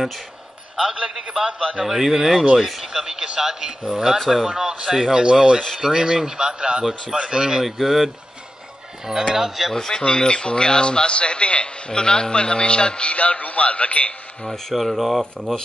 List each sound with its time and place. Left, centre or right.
0.9 s a man's voice: right
7.6 s speech: centre
9.8 s a man's voice: centre; by 14.1 s left
14.7 s speech: centre
15.3 s a man's voice: left